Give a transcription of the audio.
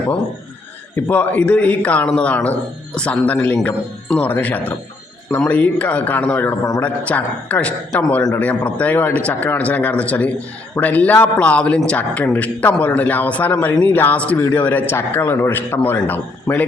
അപ്പോൾ ഇത് ഈ കാണുന്നതാണ് സന്തനലിംഗം എന്ന് പറഞ്ഞ ക്ഷേത്രം. നമ്മൾ ഈ കാണുന്ന വഴിയോടൊപ്പം ഇവിടെ ചക്ക ഇഷ്ടം പോലെ ഉണ്ട്. ഞാൻ പ്രത്യേകമായിട്ട് ചക്ക കാണിച്ചാൽ കാരണം വെച്ചാൽ ഇവിടെ എല്ലാ പ്ലാവിലും ചക്ക ഉണ്ട്, ഇഷ്ടം പോലെ ഉണ്ട്. അവസാനം വരെ ഇനി ലാസ്റ്റ് വീഡിയോ വരെ ചക്കകളുണ്ട് ഇവിടെ ഇഷ്ടം പോലെ ഉണ്ടാവും. മേളിൽ.